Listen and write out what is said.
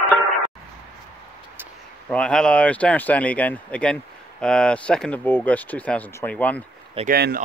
Right, hello, it's Darren Stanley again, 2nd of August 2021. Again,